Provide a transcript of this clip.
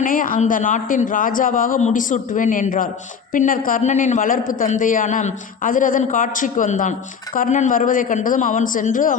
அந்த நாட்டின் ராஜாவாக முடிசூட்டுவேன் என்றார். பின்னர் கர்ணனின் வளர்ப்பு தந்தையான அதிரதன் காட்சிக்கு வந்தான். கர்ணன் வருவதைக் கண்டதும் அவன் சென்று.